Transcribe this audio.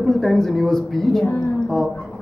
Times in your speech.